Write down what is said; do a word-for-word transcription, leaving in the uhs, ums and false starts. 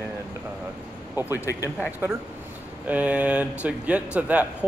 uh, hopefully take impacts better. And to get to that point,